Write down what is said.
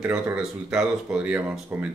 Entre otros resultados podríamos comentar.